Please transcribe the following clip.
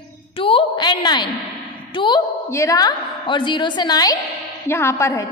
2 and 9, 2 ये रहा और 0 से 9 यहाँ पर है।